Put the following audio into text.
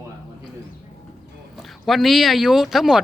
วันนี้อายุทั้งหมด